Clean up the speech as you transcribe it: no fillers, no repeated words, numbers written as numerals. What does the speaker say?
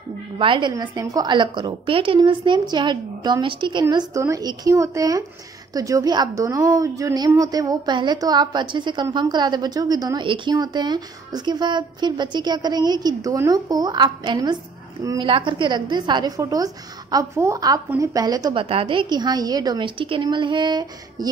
Wild animals name को अलग करो। Pet animals name चाहे डोमेस्टिक एनिमल्स दोनों एक ही होते हैं, तो जो भी आप दोनों जो नेम होते हैं वो पहले तो आप अच्छे से कंफर्म करा दें बच्चों कि दोनों एक ही होते हैं। उसके बाद फिर बच्चे क्या करेंगे कि दोनों को आप एनिमल्स मिला करके रख दें सारे फोटोज। अब वो आप उन्हें पहले तो बता दें कि हाँ ये डोमेस्टिक एनिमल है, ये।